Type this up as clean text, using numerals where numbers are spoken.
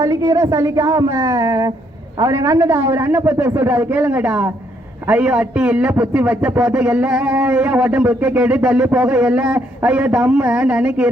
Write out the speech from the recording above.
சலிக்கிற சலிக்காம அவர் எங்க அண்ணடா, அவர் அண்ணன் பத்தி சொல்றாரு கேளுங்கடா. ஐயோ அட்டி இல்ல புத்தி வச்ச போத இல்ல, ஐயா உடம்புக்கு கெடு தள்ளி போக இல்ல, ஐயோ தம்ம நினைக்கிற.